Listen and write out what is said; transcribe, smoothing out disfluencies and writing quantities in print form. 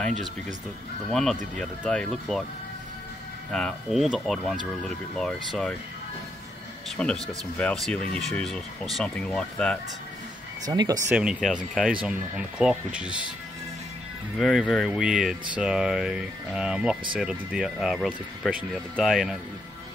Changes, because the one I did the other day looked like all the odd ones were a little bit low. So I just wonder if it's got some valve sealing issues or something like that. It's only got 70,000 Ks on the clock, which is very, very weird. So like I said, I did the relative compression the other day and it